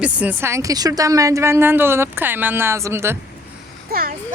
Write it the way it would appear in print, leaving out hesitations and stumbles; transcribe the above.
Gibisin. Sanki şuradan merdivenden dolanıp kayman lazımdı. Ters.